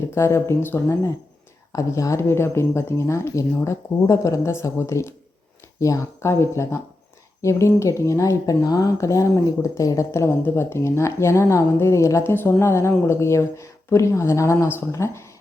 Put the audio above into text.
இருக்கார் அப்படின்னு சொன்னேன்னே, அது யார் வீடு அப்படின்னு பார்த்தீங்கன்னா, என்னோட கூட பிறந்த சகோதரி, என் அக்கா வீட்டில் தான். எப்படின்னு கேட்டிங்கன்னா, இப்போ நான் கல்யாணம் பண்ணி கொடுத்த இடத்துல வந்து பார்த்திங்கன்னா, ஏன்னா நான் வந்து இது எல்லாத்தையும் சொன்னால் தானே உங்களுக்கு புரியும், அதனால் நான் சொல்கிறேன்.